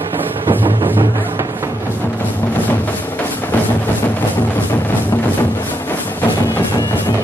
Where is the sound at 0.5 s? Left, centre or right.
Right.